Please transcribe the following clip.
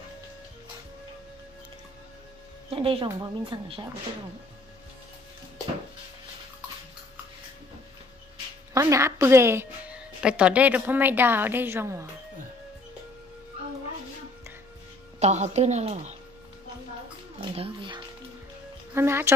Nhớ đây rồng vào bên thằng sao của tôi rồng. Nói mẹ áp bừa phải tỏ đây được không mày đào đây rồng à? Tỏ họ tư nào lo. Đó bây giờ. Nói mẹ.